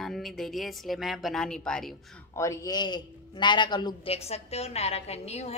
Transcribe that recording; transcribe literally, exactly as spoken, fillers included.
नहीं दे रही है, इसलिए मैं बना नहीं पा रही हूँ। और ये नायरा का लुक देख सकते हो, नायरा का न्यू है।